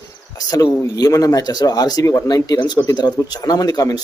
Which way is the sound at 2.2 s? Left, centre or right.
Left.